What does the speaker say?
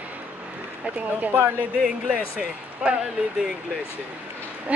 I think we can. No, parli di inglese. Parli di inglese.